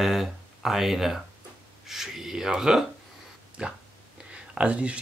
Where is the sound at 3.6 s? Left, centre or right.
Right.